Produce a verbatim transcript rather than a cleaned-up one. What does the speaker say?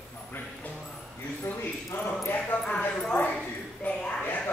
No, bring it. Use the leash. No, no, back up and have her bring it to you. Back. Back.